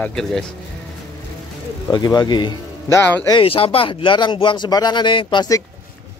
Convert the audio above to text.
Akhir guys. Pagi-pagi. Nah, sampah dilarang buang sembarangan nih, plastik.